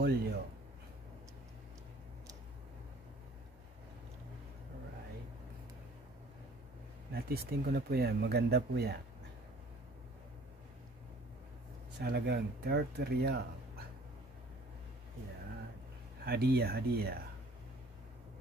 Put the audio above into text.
Olyo. Alright. Natesting ko na po yan. Maganda po yan. Sa halagang 30 riyal. Yan. Hadiah, hadiah.